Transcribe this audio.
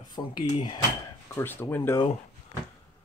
Funky, of course, the window.